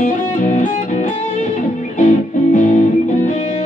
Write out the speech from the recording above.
(no speech)